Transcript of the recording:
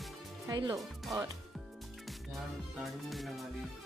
खाई लो और। यार दाढ़ी में लगा ली।